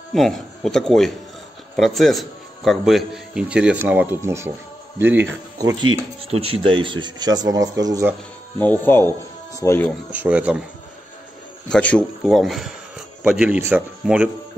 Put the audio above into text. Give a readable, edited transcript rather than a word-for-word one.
Ну, вот такой процесс, как бы интересного тут, ну что, бери, крути, стучи, да и все. Сейчас вам расскажу за ноу-хау свое, что я там хочу вам поделиться. Может,